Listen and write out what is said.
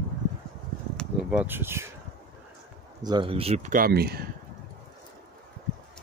Zobaczyć za grzybkami.